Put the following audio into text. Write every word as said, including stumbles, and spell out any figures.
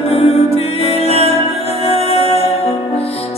Tes lèvres.